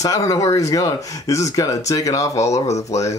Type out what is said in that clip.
I don't know where he's going. He's just kind of taking off all over the place.